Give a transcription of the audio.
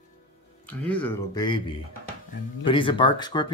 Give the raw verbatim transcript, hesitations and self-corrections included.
Oh, he's a little baby. But he's a bark scorpion.